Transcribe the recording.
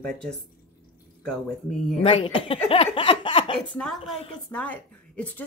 But just go with me here. Right. It's not like it's not, it's just.